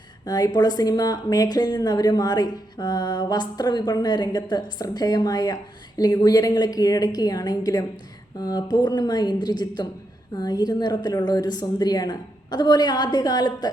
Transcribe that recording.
ഇപ്പോൾ സിനിമ മേഖലയിൽ നിന്ന് അവർ മാറി വസ്ത്രവിപണന രംഗത്ത് ശ്രദ്ധേയമായ അല്ലെങ്കിൽ ഉയരങ്ങൾ കീഴടക്കുകയാണെങ്കിലും പൂർണിമ ഇന്ദ്രജിത്തും ഇരുനിറത്തിലുള്ള ഒരു സുന്ദരിയാണ്. അതുപോലെ ആദ്യകാലത്ത്.